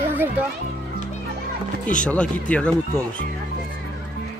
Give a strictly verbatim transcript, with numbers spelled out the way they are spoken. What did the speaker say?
Olurdu. İnşallah gittiği yerde mutlu olur.